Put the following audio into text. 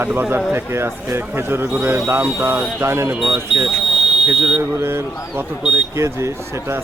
হাট বাজার থেকে আজকে খেজুরের গুড়ের দামটা জানিয়ে নেব। আজকে খেজুরের গুড়ের কত করে কেজি সেটা।